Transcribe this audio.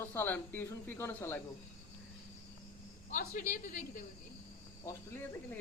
চালাম, tuition fee কোনে চালাইবো? অস্ট্রেলিয়াতে দেখি দেবো। অস্ট্রেলিয়াতে গেলে।